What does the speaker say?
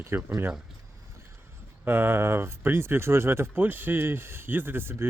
Які ви поміняли. В принципі, якщо ви живете в Польщі, їздите собі.